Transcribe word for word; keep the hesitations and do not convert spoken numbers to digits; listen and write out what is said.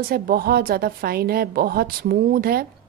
है, बहुत ज़्यादा फाइन है, बहुत स्मूथ है।